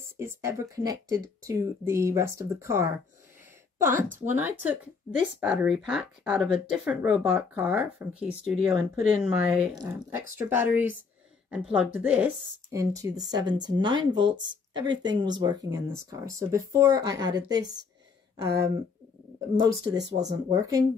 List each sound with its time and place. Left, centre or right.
0.2 s speech: centre
3.9 s speech: right
4.3 s speech: centre